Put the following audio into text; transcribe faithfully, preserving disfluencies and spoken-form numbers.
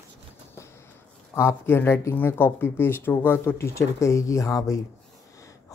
आपकी हैंडराइटिंग में copy paste होगा तो टीचर कहेगी हाँ भाई।